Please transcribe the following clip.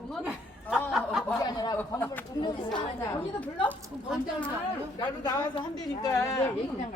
그게 아니라 건물 언니도 불러? 나도 나와서 한다니까.